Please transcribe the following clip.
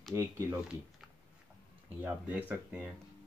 1 kilo की, ये आप देख सकते हैं।